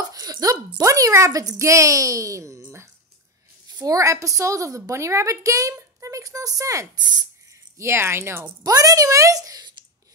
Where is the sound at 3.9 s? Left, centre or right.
Right.